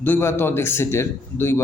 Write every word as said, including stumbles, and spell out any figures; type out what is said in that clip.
দুই বা ততোধিক সেটের দুই বা।